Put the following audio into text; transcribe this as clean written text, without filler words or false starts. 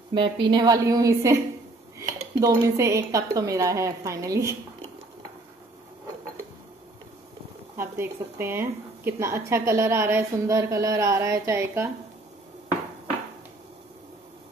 मैं पीने वाली हूँ इसे। 2 में से 1 कप तो मेरा है फाइनली। आप देख सकते हैं कितना अच्छा कलर आ रहा है, सुंदर कलर आ रहा है चाय का।